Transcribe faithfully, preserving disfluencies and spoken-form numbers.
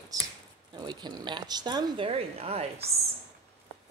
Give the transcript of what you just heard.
And we can match them. Very nice.